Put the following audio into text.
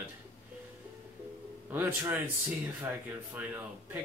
I'm gonna try and see if I can find out.